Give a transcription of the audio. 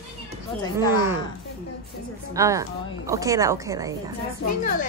我整㗎啦。啊，OK 啦，OK 啦，而家。邊個嚟？